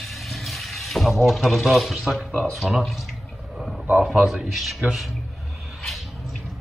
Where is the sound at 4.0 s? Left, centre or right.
Centre.